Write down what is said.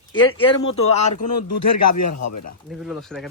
এর মতো আর কোনো দুধের গাভী আর হবে না। নিপিল দর্শক দেখেন।